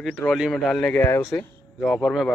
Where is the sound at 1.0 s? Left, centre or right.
Left.